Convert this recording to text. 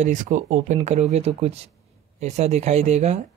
इसको ओपन करोगे तो कुछ ऐसा दिखाई देगा।